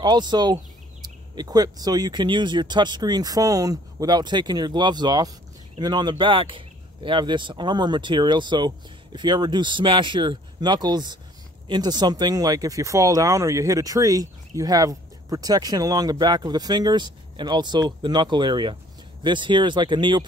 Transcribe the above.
Also equipped so you can use your touchscreen phone without taking your gloves off. And then on the back, they have this armor material, so if you ever do smash your knuckles into something, like if you fall down or you hit a tree, you have protection along the back of the fingers and also the knuckle area. This here is like a